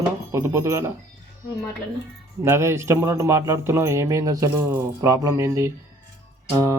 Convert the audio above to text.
పొద్దు పొద్దుగాల? ఏం మాట్లాడినా? అదే ఇష్టం ఉన్నట్టు మాట్లాడుతున్నావు, ఏమైంది అసలు? ప్రాబ్లం ఏంది?